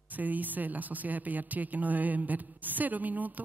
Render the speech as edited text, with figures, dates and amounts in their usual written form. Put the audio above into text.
Se dice en la Sociedad de Pediatría que no deben ver 0 minutos.